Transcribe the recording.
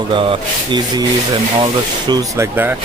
The Yeezys and all the shoes like that.